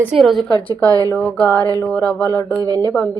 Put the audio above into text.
ఈరోజు కజ్జికాయలు, గారెలు, రవ్వ లడ్డు ఇవన్నీ.